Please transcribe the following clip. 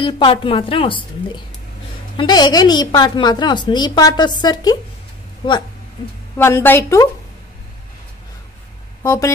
Part మాత్రం వస్తుంది. అంటే అగైన్ ఈ పార్ట్ మాత్రం వస్తుంది. ఈ పార్ట్ వచ్చేసరికి 1/2 ఓపెన్.